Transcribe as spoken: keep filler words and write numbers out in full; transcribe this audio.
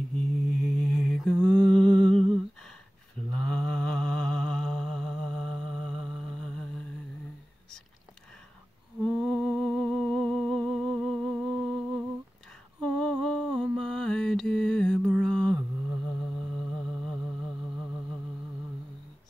Eagle flies. Oh, oh, my dear brothers.